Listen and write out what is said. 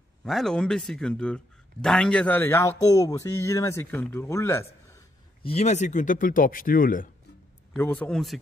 Mayli, 15 sekunddir. Dangasalik, yalqov bo'lsa 20 sekunddir. Xullas, 20 sekundda pul topishni yo'li. Yo bo'lsa 10 sekund.